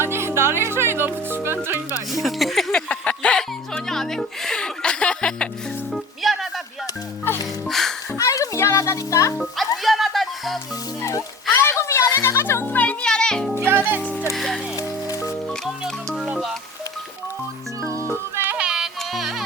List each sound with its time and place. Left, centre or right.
0.0 s music: right
2.1 s speech: centre
2.9 s music: centre
5.9 s music: centre
7.7 s music: centre
8.2 s music: left
9.4 s music: centre
11.5 s music: left; by 13.5 s centre
13.6 s music: right
14.3 s music: centre
14.8 s music: left
16.1 s music: centre
18.5 s music: centre